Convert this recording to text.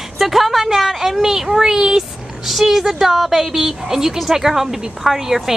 So come on down and meet Reese. She's a doll baby, and you can take her home to be part of your family.